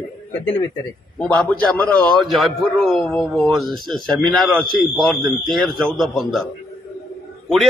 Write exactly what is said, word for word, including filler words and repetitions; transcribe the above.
କେତେ ଦିନ ଭିତରେ? ମୁଁ ଭାବୁଛି ଆମର ଜୟପୁର ସେମିନାର ଅଛି ପରଦିନ, ତେର, ଚଉଦ, ପନ୍ଦର, କୋଡ଼ିଏ।